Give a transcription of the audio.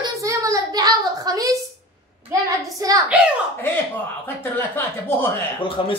تنسوا يوم الأربعاء والخميس game عبد السلام. أيوه، وكتر لايكات يا أبوه. كل خميس.